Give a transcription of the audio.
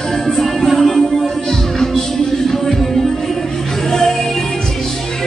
我的心绪，我以为可以继续。